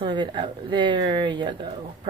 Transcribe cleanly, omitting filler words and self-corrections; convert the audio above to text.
Some of it out. There you go.